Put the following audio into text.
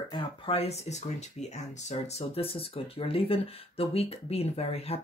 Prayers is going to be answered. So this is good. You're leaving the week being very happy.